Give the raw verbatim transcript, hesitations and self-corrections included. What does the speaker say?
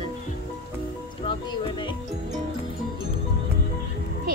Probably when I.